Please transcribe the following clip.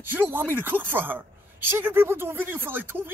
She don't want me to cook for her. She ain't gonna be able to do a video for like 2 weeks.